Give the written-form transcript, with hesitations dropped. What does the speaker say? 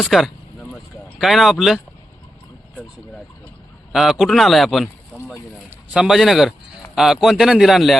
नमस्कार. नमस्कार. काय नाव आपलं? विठ्ठल सिंग राजपूत. कुठून आलाय आपण? संभाजीनगर. संभाजीनगर. कोणत्या नंदीला आणलंय?